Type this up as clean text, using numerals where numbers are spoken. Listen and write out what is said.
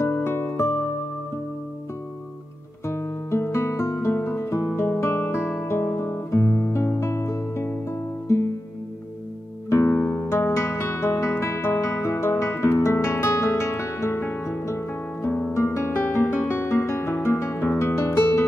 (no speech)